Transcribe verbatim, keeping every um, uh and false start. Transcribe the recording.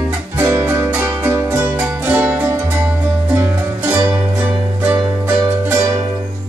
(no speech)